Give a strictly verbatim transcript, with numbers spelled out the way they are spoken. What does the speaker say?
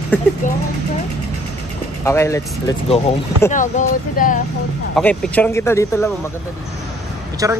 Let's go home first. Okay, let's let's go home. No, go to the hotel. Okay, picturean kita dito lang. Maganda dito. Picturean.